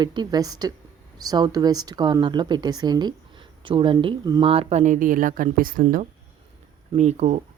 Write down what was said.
పెట్టి south west కార్నర్లో పెట్టేసేయండి. చూడండి మార్పు అనేది ఎలా కనిపిస్తుందో మీకు.